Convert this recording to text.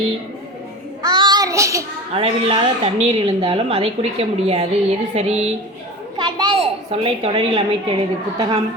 ஆறு. அளவில்லாத தண்ணீர் இருந்தாலும் அதை குடிக்க முடியாது. எது சரி? கடல். சொல்லை தொடரில் அமைத்து எழுது. புத்தகம்.